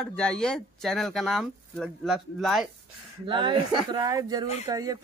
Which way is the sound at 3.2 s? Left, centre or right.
Centre.